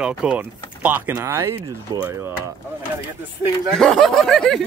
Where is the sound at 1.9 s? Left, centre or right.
Centre.